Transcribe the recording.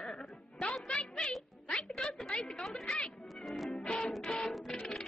Don't thank me. Thank the goose that lays the golden egg.